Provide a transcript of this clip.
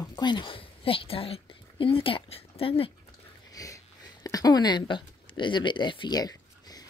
Gwenno, there, darling, in the gap, down there. Oh, and Amber, there's a bit there for you.